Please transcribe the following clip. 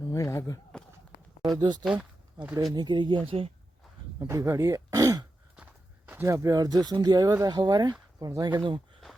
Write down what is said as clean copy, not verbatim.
આગળ. તો દોસ્તો, આપણે નીકળી ગયા છીએ આપણી ગાડીએ, જે આપણે અડધો સુધી આવ્યા હતા સવારે, પણ ત્યાં કીધું.